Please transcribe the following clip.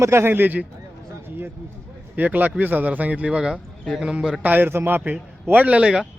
किंमत काय सांगितली याची? 1,20,000 सांगितली बघा. एक नंबर टायरचं माप आहे. वाढलेलं आहे का?